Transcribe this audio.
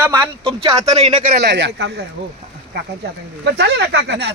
मान तुमच्या हाताने येणं करायला द्या. एक काम करा हो, काकांच्या हाताने. पण चालेल ना काका?